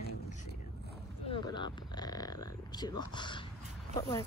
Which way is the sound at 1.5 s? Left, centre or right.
Centre.